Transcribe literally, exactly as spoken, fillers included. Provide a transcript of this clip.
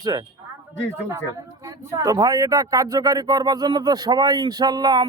জি, চলছে। তো ভাই, এটা কার্যকারী করবার জন্য তো সবাই ইনশাল্লাহ।